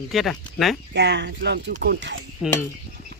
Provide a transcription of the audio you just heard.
ទៀតណា។ ចា ស្លម្ជូរកូនថៃ។